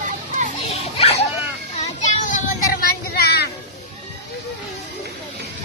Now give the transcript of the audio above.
Jangan mondar-mandir.